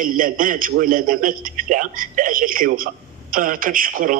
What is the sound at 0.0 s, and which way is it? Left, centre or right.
A man's voice, right.